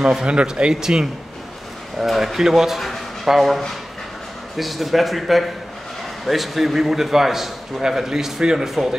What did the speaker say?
Of 118 kilowatt power. This is the battery pack. Basically, we would advise to have at least 300 volt.